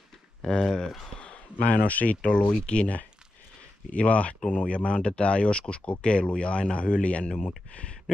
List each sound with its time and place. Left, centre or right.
0.4 s speech: centre
1.2 s a sound: left
1.8 s speech: left